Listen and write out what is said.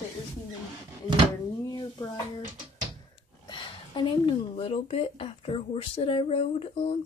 It isn't even anywhere near Briar. I named him a little bit after a horse that I rode a long